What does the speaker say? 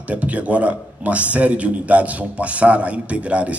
Até porque agora uma série de unidades vão passar a integrar esse